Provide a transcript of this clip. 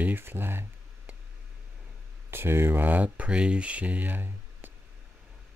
Reflect, to appreciate.